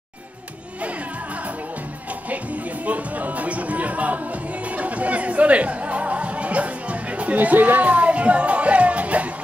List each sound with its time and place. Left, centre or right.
2.2 s music: right